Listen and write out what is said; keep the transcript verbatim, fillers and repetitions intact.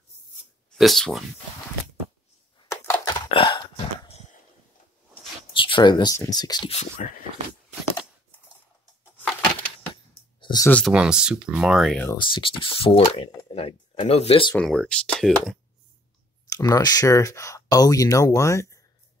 This one. Let's try this N sixty-four. This is the one with Super Mario sixty-four in it, and I, I know this one works too. I'm not sure if... Oh, you know what?